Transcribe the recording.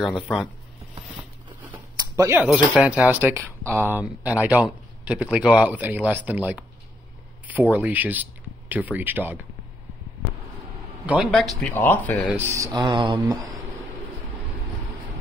On the front. But yeah, those are fantastic. And I don't typically go out with any less than like 4 leashes, 2 for each dog. Going back to the office,